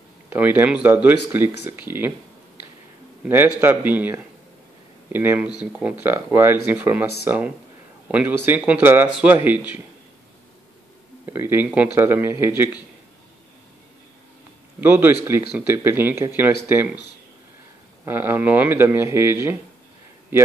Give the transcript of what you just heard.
Então iremos dar dois cliques aqui. Nesta abinha iremos encontrar Wireless Informação, onde você encontrará a sua rede. Eu irei encontrar a minha rede aqui. Dou dois cliques no TP-Link, aqui nós temos o nome da minha rede. E